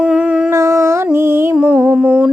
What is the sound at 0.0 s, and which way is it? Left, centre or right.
Dog, centre.